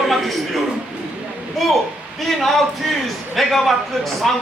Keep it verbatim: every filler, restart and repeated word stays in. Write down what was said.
Sormak istiyorum. Bu bin altı yüz megawattlık santral.